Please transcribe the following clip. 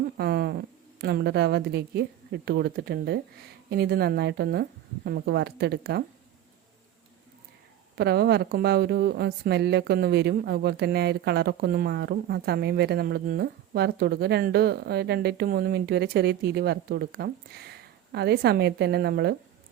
നമ്മുടെ റവ അതിലേക്ക് ഇട്ട് കൊടുത്തിട്ടുണ്ട്. ഇനി ഇത് നന്നായിട്ടൊന്ന് നമുക്ക് വറുത്തെടുക്കാം. അപ്പോൾ റവ വറുക്കുമ്പോൾ ആ ഒരു സ്മെല്ലൊക്കെ ഒന്ന് വരും. അതുപോലെ തന്നെ ആ ഒരു കളറൊക്കെ ഒന്ന് മാറും. ആ സമയം വരെ നമ്മളിതൊന്ന് വറുത്ത് കൊടുക്കുക. 2 to 3 minute വരെ ചെറിയ തീയിൽ വറുത്ത് കൊടുക്കാം. അതേ സമയത്ത് തന്നെ നമ്മൾ